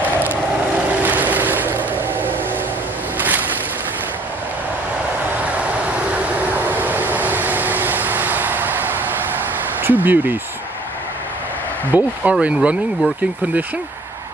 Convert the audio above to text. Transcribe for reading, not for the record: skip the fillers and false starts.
Two beauties. Both are in running working condition.